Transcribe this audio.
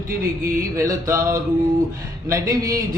తిరిగి వెళతారు. నడివీధి.